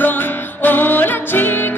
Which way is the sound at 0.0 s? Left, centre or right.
Left.